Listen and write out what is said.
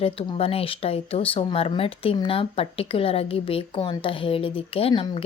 ತುಂಬಾ ಇಷ್ಟ ಆಯಿತು. ಸೊ ಮರ್ಮೇಡ್ ಥೀಮ್ನ ಪರ್ಟಿಕ್ಯುಲರಾಗಿ ಬೇಕು ಅಂತ ಹೇಳಿದ್ದಕ್ಕೆ ನಮಗೆ.